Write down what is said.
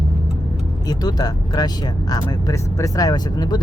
І тут краще. А, ми перестраюватися тут не будемо.